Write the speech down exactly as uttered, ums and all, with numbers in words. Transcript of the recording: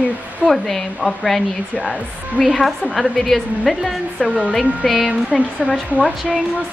Four of them are brand new to us. We have some other videos in the Midlands, so we'll link them. Thank you so much for watching. We'll